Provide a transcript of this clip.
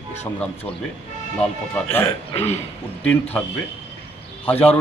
সংগ্রাম চলবে, লাল পতাকা উড্ডীন থাকবে। হাজারো।